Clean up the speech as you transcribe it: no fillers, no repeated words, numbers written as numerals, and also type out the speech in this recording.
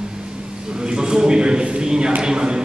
Lo dico subito, in Irpinia prima del